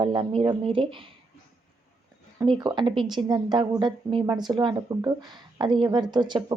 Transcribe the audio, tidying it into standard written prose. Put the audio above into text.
వల్ల మీరే మీకు అనిపించిందంతా కూడా మీ మనసులో అనుకుంటూ అది ఎవరితో చెప్పు.